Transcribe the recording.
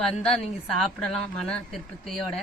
வந்தால் நீங்கள் சாப்பிடலாம் மன திருப்தியோட.